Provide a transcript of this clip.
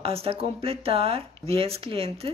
Hasta completar 10 clientes.